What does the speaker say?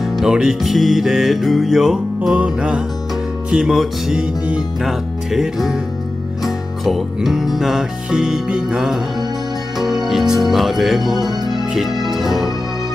乗り切れるような気持ちになってる。こんな日々がいつまでもきっと。